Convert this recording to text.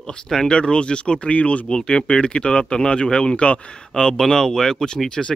Standard रोज़ जिसको tree रोज़ बोलते हैं, पेड़ की तरह तना जो है उनका बना हुआ है, कुछ नीचे से।